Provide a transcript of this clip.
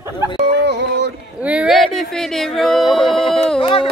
We ready for the road.